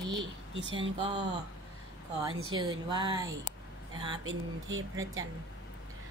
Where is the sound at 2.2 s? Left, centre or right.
Centre.